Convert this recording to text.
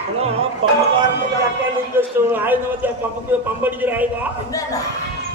ஆனா பம்புக்காரன் கரெக்டா நிறுத்தி வச்சுட்டு ஆயுதம் வச்சா பம்புக்கு பம்படிக்கிற ஆயுதம். என்னண்ணா?